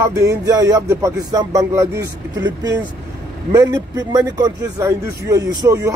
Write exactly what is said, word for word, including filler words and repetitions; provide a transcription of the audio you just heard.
Have the India, you have the Pakistan, Bangladesh, Philippines, many many countries are in this U A E. So you